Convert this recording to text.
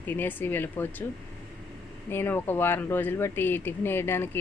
తినేసి వెళ్ళిపోవచ్చు. నేను ఒక వారం రోజులు బట్టి టిఫిన్ వేయడానికి.